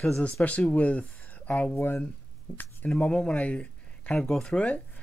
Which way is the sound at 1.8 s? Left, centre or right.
Left.